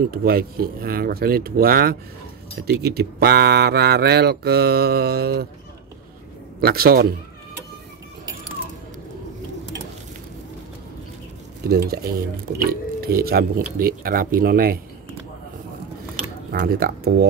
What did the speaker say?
Dua iki. Nah, klakson ini dua. Jadi iki di paralel ke klakson. Gitu cak ini kok disambung di rapino neh. Nanti tak.